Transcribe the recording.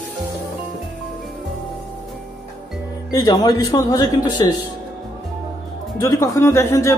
এই যে আমার ইলিশ মাছ ভাজা কিন্তু শেষ। যদি কখনো দেখেন যে